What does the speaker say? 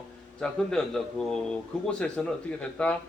자, 근데 이제 그곳에서는 어떻게 됐다?